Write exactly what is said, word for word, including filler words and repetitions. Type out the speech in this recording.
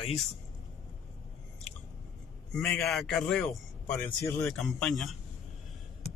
País. Mega acarreo para el cierre de campaña.